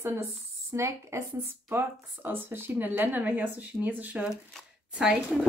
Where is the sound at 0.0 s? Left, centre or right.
Right.